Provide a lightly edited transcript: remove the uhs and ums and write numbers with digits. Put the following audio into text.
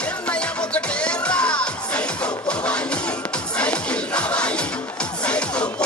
నిర్ణయం ఒకటేరా.